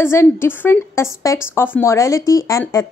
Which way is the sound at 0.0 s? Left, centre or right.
Centre.